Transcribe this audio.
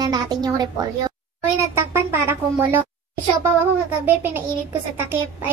Na natin yung repolyo. Ay, natakpan para kumulo. Siopaw ako kagabi, pinainit ko sa takip. Ay,